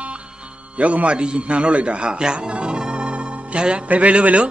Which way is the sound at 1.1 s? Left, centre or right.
Right.